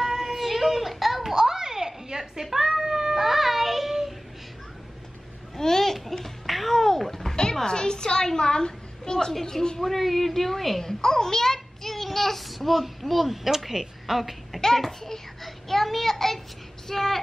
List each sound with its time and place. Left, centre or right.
0.0 s a sound: centre
1.3 s a sound: centre
2.4 s speech: centre
2.7 s cat: centre
5.6 s babbling: centre
6.4 s babbling: centre
6.7 s a sound: centre
7.6 s a woman's voice: left
9.3 s a woman's voice: centre
10.8 s a child's voice: centre
14.8 s child singing: centre
16.8 s speech: centre